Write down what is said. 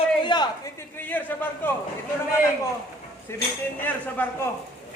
Kuya, 23 years sa barko. Ito naman ako, 17 years sa barko.